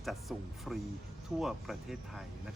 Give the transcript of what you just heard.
จัดส่งฟรีทั่วประเทศไทยนะ